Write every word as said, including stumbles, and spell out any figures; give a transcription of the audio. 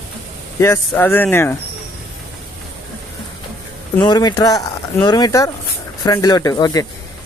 Yes, അത് തന്നെയാണ്. നൂറ് മീറ്റർ നൂറ് മീറ്റർ ഫ്രണ്ടിലോട്ട്. ഓക്കെ.